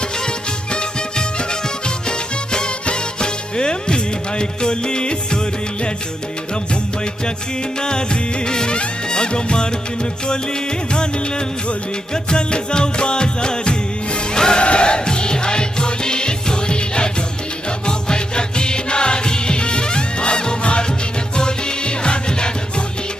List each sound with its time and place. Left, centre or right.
0.7 s music: left
7.8 s music: left